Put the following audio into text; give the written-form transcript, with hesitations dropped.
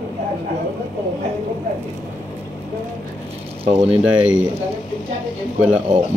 พอคนนี้ได้ เวลาออก